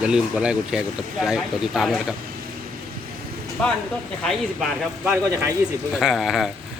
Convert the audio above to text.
อย่าลืมกดไลค์กดแชร์กดติดตามกดติดตามด้วยนะครับ บ้านก็จะขาย 20 บาทครับ บ้านก็จะขาย 20เหมือนกัน